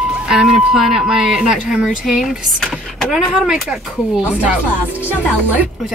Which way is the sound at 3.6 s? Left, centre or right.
Centre.